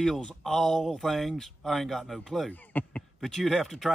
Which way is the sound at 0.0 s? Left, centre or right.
Centre.